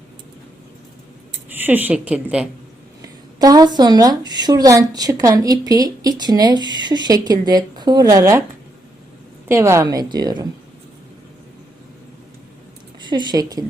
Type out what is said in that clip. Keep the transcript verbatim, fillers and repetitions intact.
Şu şekilde. Daha sonra şuradan çıkan ipi içine şu şekilde kıvırarak devam ediyorum. Şu şekilde.